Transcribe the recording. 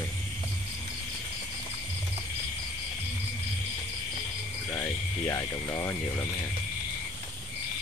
Đây, dài trong đó nhiều lắm ha.